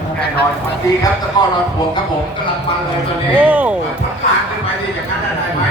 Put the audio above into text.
แน่นอนสวัสดีครับตะกร้อลอยห่วงครับผมกำลังมันเลยตอนนี้ โอ้ พักกลางขึ้นไปดิอย่างนั้นได้ไหม